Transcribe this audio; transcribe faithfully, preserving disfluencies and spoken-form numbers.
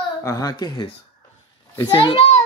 Ajá, ¿qué es eso? Es el...